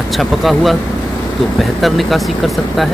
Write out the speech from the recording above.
अच्छा पका हुआ तो बेहतर निकासी कर सकता है।